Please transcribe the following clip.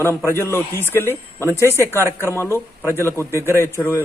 మనం ప్రజల్లో తీసుకెళ్లి మనం చేసే కార్యక్రమాలు ప్రజలకు దగ్గర.